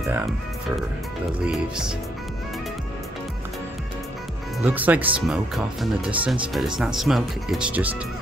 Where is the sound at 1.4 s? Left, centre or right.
Centre.